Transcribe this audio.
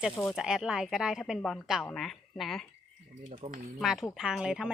จะโทรจะ add ไลน์ก็ได้ถ้าเป็นบอนเก่านะ อันนี้เราก็มี มาถูกทางเลยถ้า